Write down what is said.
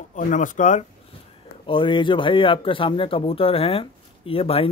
और नमस्कार। और ये जो भाई आपके सामने कबूतर हैं, ये भाई।